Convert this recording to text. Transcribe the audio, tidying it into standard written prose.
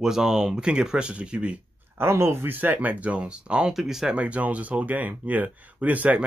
was we couldn't get pressure to the QB. I don't know if we sacked Mac Jones. I don't think we sacked Mac Jones this whole game. Yeah, we didn't sack